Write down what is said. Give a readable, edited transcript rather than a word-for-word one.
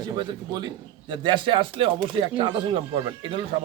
ভাইদেরকে বলি যে দেশে আসলে অবশ্যই একটা আল্ট্রাসোনোগ্রাম করবেন, এটা হলো।